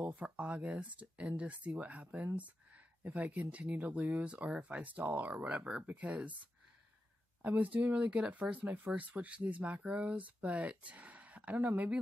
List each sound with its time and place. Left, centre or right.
0.0 s speech: centre
7.4 s speech: centre